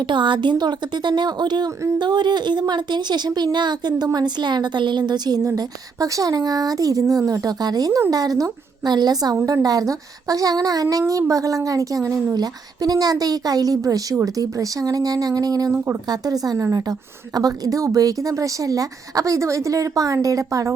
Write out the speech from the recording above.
കേട്ടോ. ആദ്യം തുടക്കത്തിൽ തന്നെ ഒരു എന്തോ ഒരു ഇത് മണത്തിന് ശേഷം പിന്നെ ആൾക്ക് എന്തോ മനസ്സിലായണ്ട തലയിൽ എന്തോ ചെയ്യുന്നുണ്ട്. പക്ഷെ അനങ്ങാതെ ഇരുന്ന് തന്നു കേട്ടോ. കരയുന്നുണ്ടായിരുന്നു, നല്ല സൗണ്ട് ഉണ്ടായിരുന്നു. പക്ഷെ അങ്ങനെ അനങ്ങി ബഹളം കാണിക്കുക അങ്ങനെയൊന്നുമില്ല. പിന്നെ ഞാൻ ഈ കയ്യിൽ ഈ ബ്രഷ് കൊടുത്തു. ഈ ബ്രഷ് അങ്ങനെ ഞാൻ അങ്ങനെ ഇങ്ങനെയൊന്നും കൊടുക്കാത്തൊരു സാധനമാണ് കേട്ടോ. അപ്പോൾ ഇത് ഉപയോഗിക്കുന്ന ബ്രഷല്ല. അപ്പോൾ ഇതിലൊരു പാണ്ടയുടെ പടം.